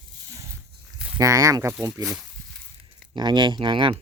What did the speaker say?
งางามครับผมปีนี้ งาใหญ่งางาม